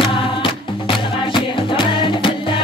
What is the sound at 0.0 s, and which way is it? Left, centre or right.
Music, left.